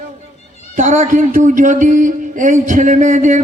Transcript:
তারা কিন্তু যদি এই ছেলে মেয়েদের।